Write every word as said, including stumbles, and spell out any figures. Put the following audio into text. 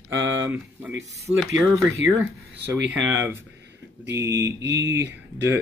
Um, let me flip you over here. So we have the E.